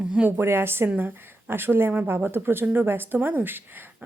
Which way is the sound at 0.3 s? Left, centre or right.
Right.